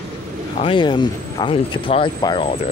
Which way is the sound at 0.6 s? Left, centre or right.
Centre.